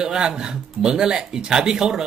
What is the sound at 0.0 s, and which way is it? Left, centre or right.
Speech, centre.